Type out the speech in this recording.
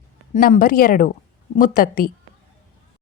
Number 2, Muthathi.